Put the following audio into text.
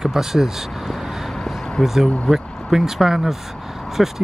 Buses with a wingspan of 50